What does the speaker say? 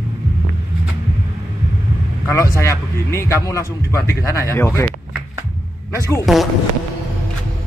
Kalau saya begini, kamu langsung dibanting ke sana ya. Ya, oke. Let's go.